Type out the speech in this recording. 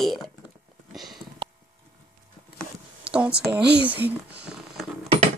Don't say anything.